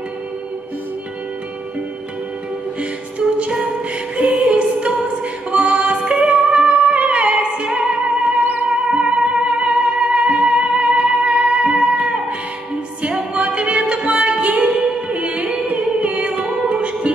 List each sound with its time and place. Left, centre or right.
2.8 s music: right
8.4 s music: right
8.6 s music: right
13.3 s music: right